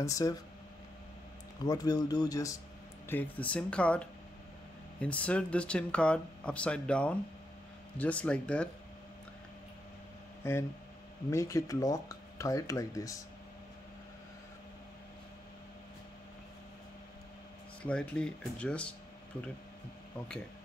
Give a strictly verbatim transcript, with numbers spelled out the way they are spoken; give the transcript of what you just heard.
Expensive. What we'll do, just take the SIM card, insert the SIM card upside down just like that, and make it lock tight like this. Slightly adjust, put it okay.